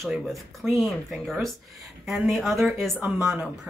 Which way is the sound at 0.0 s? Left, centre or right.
Centre.